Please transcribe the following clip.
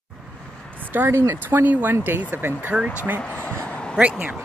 Starting 21 days of encouragement right now.